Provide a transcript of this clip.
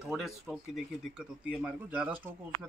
थोड़े स्टॉक की देखिए दिक्कत होती है हमारे को, ज़्यादा स्टॉक हो उसमें।